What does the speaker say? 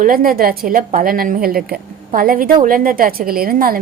உலர்ந்த திராட்சையில பல நன்மைகள் இருக்கு. பலவித உலர்ந்த திராட்சைகள் இருந்தாலும்.